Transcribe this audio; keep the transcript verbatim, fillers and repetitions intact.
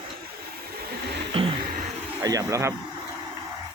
ขยับแล้วครับ